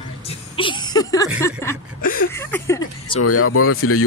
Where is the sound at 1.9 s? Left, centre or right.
Left.